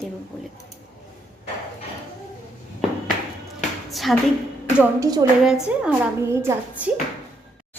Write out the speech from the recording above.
দেবো বলে। ছাদে জন্টি চলে গেছে আর আমি এই যাচ্ছি।